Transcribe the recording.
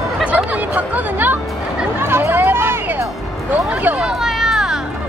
저는 이 봤거든요? 대박이에요. 너무 귀여워요.